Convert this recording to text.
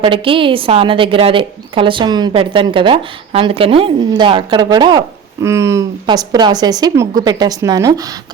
అప్పటికి సాన దగ్గర అదే కలశం పెడతాను కదా, అందుకని అక్కడ కూడా పసుపు రాసేసి ముగ్గు పెట్టేస్తున్నాను.